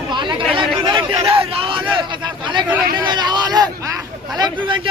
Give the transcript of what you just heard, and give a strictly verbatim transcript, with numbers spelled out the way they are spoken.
Collector వెంటనే రావాలి, collector వెంటనే రావాలి, కలెక్టర్ వెంటనే.